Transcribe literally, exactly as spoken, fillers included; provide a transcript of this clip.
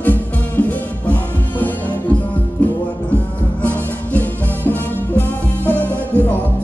เห็นป่าเมื่อใจพี่นางครวญหา จึงจากความกลับเมื่อใจพี่รอ